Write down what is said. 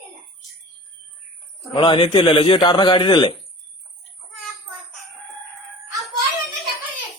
നമ്മളെ അനിയത്തിയല്ലേ? ലജി ടാറിനെ കാട്ടിട്ടല്ലേ?